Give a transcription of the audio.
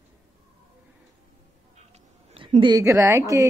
देख रहा है कि।